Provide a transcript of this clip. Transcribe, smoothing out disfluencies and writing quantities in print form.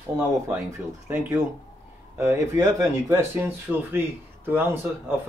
On our flying field. Thank you. If you have any questions, feel free to answer. Of